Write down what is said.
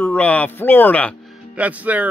Florida. That's their